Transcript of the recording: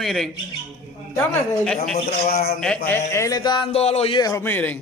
Miren. Estamos trabajando para Él le está dando a los hierros, miren.